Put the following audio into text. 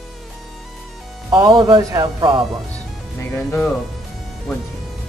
All of us have problems. 每个人都有问题。